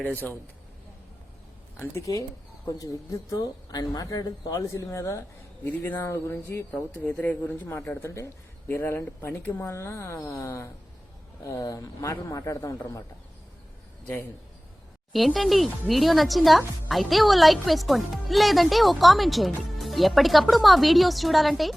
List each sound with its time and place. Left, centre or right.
1.7 s speech: left
2.6 s speech: left
3.3 s speech: left
4.6 s speech: left
5.6 s speech: left
8.7 s speech: left
15.1 s speech: centre